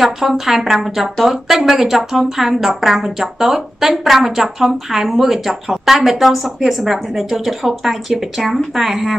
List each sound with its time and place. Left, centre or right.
0.0 s speech: centre